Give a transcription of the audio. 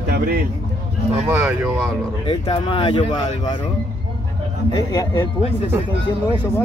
Abril. Tamayo, bárbaro. El Tamayo, bárbaro. El público te está diciendo eso,